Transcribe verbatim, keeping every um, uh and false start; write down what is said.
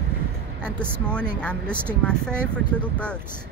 And this morning I'm listing my favorite little boat.